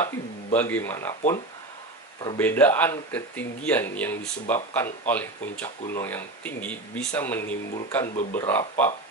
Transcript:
Tapi bagaimanapun, perbedaan ketinggian yang disebabkan oleh puncak gunung yang tinggi bisa menimbulkan beberapa